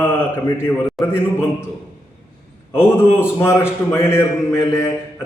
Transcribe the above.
Committee ವರದಿನೂ ಬಂತು. ಹೌದು, ಸುಮಾರಷ್ಟು ಮಹಿಳೆಯರ ಮೇಲೆ.